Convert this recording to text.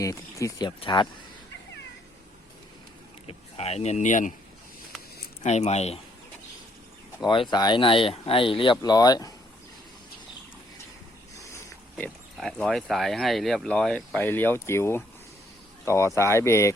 ที่เสียบชาร์จ เก็บสายเนียนๆ ให้ใหม่ ร้อยสายในให้เรียบร้อย เก็บร้อยสายให้เรียบร้อย ไปเลี้ยวจิ๋ว ต่อสายเบรก